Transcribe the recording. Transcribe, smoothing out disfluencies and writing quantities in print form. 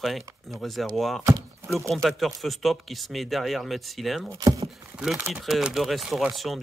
Frein, le réservoir, le contacteur de feu stop qui se met derrière le maître cylindre, le kit de restauration.